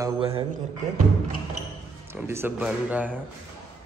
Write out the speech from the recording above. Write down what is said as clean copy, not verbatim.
हुआ है घर पे, अभी सब बन रहा है।